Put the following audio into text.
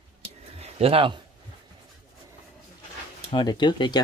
Được không? Thôi để trước để cho.